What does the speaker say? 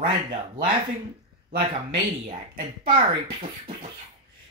Veranda, laughing like a maniac and firing.